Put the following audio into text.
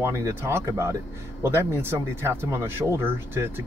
Wanting to talk about it. Well, that means somebody tapped him on the shoulder to